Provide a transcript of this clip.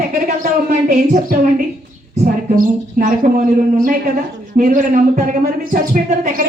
ఎక్కడికి వెళ్తావమ్మా అంటే ఏం చెప్తామండి? స్వర్గము నరకము అని రెండు ఉన్నాయి కదా, మీరు కూడా నమ్ముతారుగా. మరి మీరు చచ్చిపోయిన తర్వాత ఎక్కడికి